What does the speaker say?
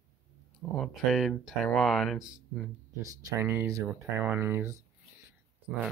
We'll trade Taiwan. It's just Chinese or Taiwanese. It's not.